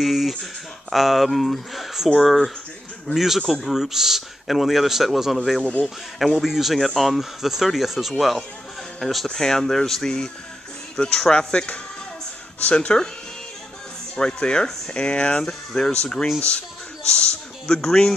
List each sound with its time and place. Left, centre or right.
0.0 s speech: centre; by 13.1 s left
14.1 s speech: centre